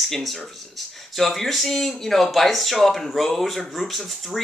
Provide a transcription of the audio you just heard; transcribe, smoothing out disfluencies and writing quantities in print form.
Skin surfaces. So if you're seeing, bites show up in rows or groups of 3